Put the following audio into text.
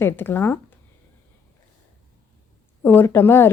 சேர்த்துக்கலாம். ஒரு டம்ளர்.